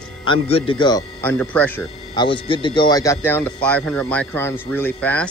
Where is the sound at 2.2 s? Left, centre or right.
Centre.